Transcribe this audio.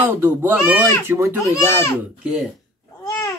Boa noite, muito obrigado. Que?